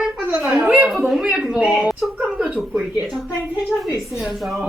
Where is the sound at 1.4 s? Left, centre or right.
Right.